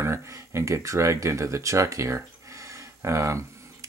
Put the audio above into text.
And get dragged into the chuck here.